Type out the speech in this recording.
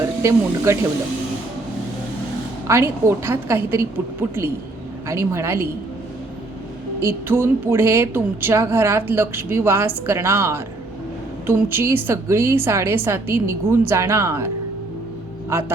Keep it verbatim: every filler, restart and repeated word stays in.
ते मुंडकं ठेवलं आणि ओठात काहीतरी पुटपुटली आणि म्हणाली, इथून पुढे तुमच्या घरात लक्ष्मी वास करणार, तुमची सगळी साडेसाती निघून जाणार. आता.